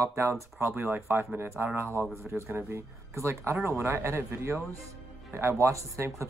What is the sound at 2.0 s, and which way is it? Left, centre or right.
Speech, right.